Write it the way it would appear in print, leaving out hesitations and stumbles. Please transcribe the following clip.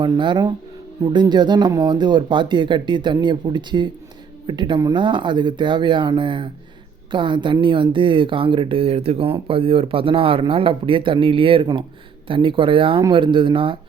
மணி நேரம் முடிஞ்சதும் நம்ம வந்து ஒரு பாத்தியை கட்டி தண்ணியை பிடிச்சி விட்டுட்டோம்னா அதுக்கு தேவையான தண்ணி வந்து காங்கிரீட்டு எடுத்துக்கும். ஒரு 16 நாள் அப்படியே தண்ணியிலேயே இருக்கணும். தண்ணி குறையாம இருந்ததுன்னா.